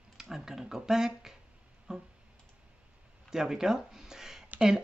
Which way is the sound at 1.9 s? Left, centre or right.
Centre.